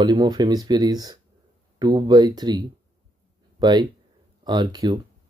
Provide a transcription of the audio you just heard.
Volume of hemisphere is 2 by 3 pi r cube.